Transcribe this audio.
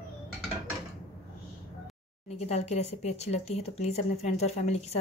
चने की दाल की रेसिपी अच्छी लगती है तो प्लीज़ अपने फ्रेंड्स और फैमिली के साथ।